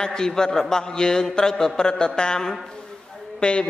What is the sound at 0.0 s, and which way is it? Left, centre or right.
A man's voice, centre.